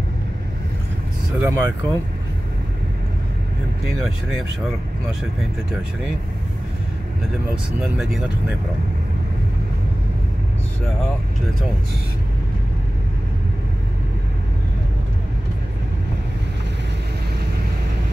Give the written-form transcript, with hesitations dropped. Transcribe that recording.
السلام عليكم. يوم 22 في شهر 12 2023 دابا وصلنا لمدينة خنيفرة، الساعة 3:30.